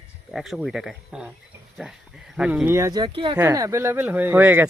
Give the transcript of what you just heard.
120 টাকায়। হ্যাঁ। আর কি? মিয়াজাকি এখন অ্যাভেলেবেল হয়ে গেছে।